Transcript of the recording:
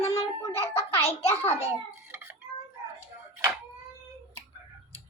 আমার পুরোটা খাইতে হবে।